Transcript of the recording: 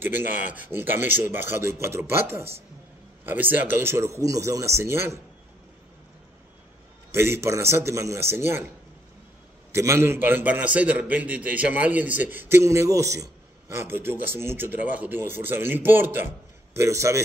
Que venga un camello bajado de cuatro patas. A veces Akadosh Baruj Hu nos da una señal. Pedís Parnasá, te manda una señal. Te manda un Parnasá y de repente te llama alguien y dice, tengo un negocio. Ah, pero tengo que hacer mucho trabajo, tengo que esforzarme. No importa, pero sabes.